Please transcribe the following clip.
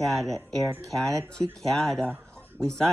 Canada, Air Canada to Canada. We saw.